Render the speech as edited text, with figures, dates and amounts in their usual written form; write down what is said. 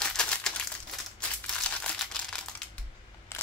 (no speech)